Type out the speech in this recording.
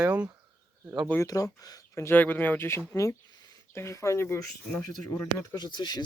Albo jutro. W poniedziałek będę miał 10 dni. Także fajnie, bo już nam się coś urodziło, tylko że coś.